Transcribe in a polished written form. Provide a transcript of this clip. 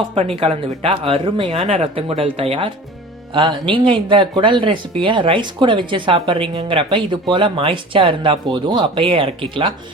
Of பண்ணி கலந்து விட்டால் அருமையான ரத்தங்குடல் தயார். நீங்கள் இந்த குடல் ரெசிபியை ரைஸ் கூட வச்சு சாப்பிட்றீங்கிறப்ப இது போல் மாய்ஸ்டாக இருந்தால் போதும், அப்பயே இறக்கிக்கலாம்.